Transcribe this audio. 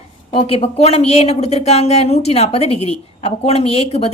Okay, இப்போ கோணம் ஏ என்ன கொடுத்துருக்காங்க? 140 டிகிரி. அப்போ கோணம் ஏக்கு பதில்